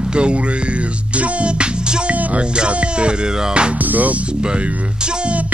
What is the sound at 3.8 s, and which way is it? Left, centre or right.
Speech, right.